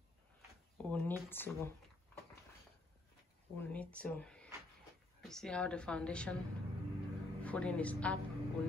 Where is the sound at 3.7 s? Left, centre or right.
Centre.